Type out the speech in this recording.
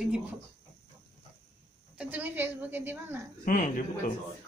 দিব। তো তুমি ফেসবুকে দিবা না? হুম, দিব তো।